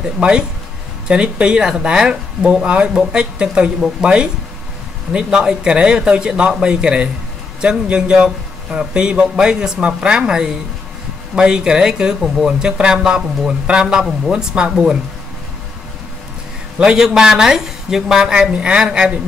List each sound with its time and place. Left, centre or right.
0.0 s a woman's voice: centre
16.7 s a woman's voice: centre